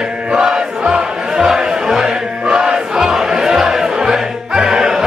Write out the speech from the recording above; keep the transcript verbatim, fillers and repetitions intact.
Flies along and flies away, flies along and flies away. Hail,